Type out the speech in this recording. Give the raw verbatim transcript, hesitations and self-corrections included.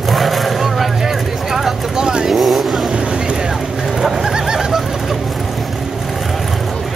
All right, here comes the line.